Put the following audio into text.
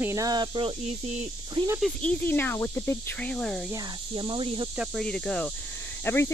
Clean up real easy. Clean up is easy now with the big trailer. Yeah, see, I'm already hooked up, ready to go. Everything.